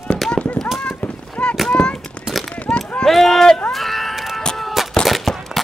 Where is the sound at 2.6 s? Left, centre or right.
Left.